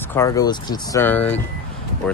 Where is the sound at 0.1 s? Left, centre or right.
Centre.